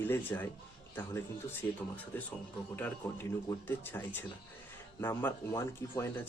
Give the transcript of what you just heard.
মিলে যায়, তাহলে কিন্তু সে তোমার সাথে সম্পর্কটা আর কন্টিনিউ করতে চাইছে না। নাম্বার 1 কি পয়েন্ট আছে?